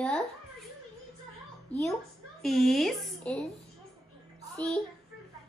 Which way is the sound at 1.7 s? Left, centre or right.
Centre.